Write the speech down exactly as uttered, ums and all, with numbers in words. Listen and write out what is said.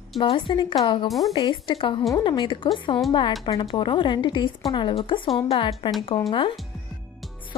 வாசனைக்காகவும் டேஸ்ட்டுக்காகவும் நம்ம இதுக்கு சோம்பு ஆட் பண்ண போகிறோம். ரெண்டு டீஸ்பூன் அளவுக்கு சோம்பு ஆட் பண்ணிக்கோங்க.